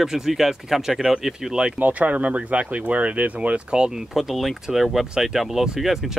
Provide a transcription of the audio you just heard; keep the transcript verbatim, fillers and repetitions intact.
So you guys can come check it out if you'd like. I'll try to remember exactly where it is and what it's called and put the link to their website down below so you guys can check.